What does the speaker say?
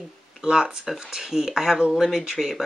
Lots of tea. I have a lemon tree.